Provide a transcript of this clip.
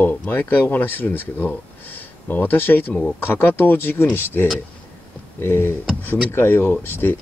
毎回お話しするんですけど、私はいつもかかとを軸にして、踏み替えをして。